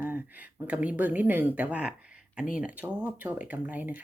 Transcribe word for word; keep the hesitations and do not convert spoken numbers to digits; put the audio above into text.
มันก็มีเบิ่งนิดนึงแต่ว่าอันนี้นะชอบชอบไอ้กำไลนะคะ